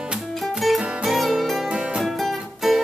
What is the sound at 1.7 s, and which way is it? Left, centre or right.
Music, centre.